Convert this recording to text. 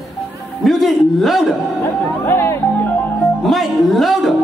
Music louder. Mic louder.